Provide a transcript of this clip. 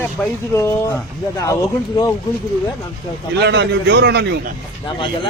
ಬೈದ್ರು, ಹೊಗಳಿದ್ರು, ಉಗುಳಿದ್ರು. ಇಲ್ಲ ಅಣ್ಣ, ನೀವು ದೇವ್ರಣ್ಣ ನೀವು. ನಾವು ಅದೆಲ್ಲ.